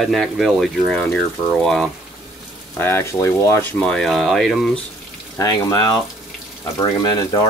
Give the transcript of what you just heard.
Redneck village around here for a while. I actually wash my items, hang them out. I bring them in and dark.